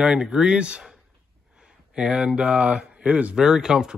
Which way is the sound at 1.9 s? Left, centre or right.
Centre.